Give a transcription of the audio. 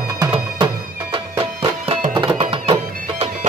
(no speech)